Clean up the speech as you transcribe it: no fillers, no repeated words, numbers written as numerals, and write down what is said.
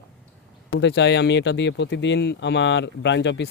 বলতে চাই, আমি এটা দিয়ে প্রতিদিন আমার ব্রাঞ্চ অফিস।